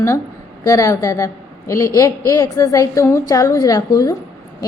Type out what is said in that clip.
કરાવતા હતા. એટલે એ એક્સરસાઇઝ તો હું ચાલુ જ રાખું છું.